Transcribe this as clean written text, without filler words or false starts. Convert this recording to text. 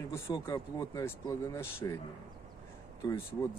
Высокая плотность плодоношения. То есть вот